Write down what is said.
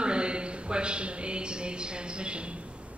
Unrelated to the question of AIDS and AIDS transmission.